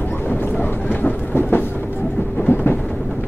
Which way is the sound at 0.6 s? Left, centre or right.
Left.